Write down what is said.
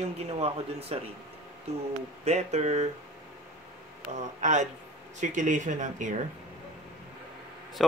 Yung ginawa ko dun sa rig to better add circulation ng air. So,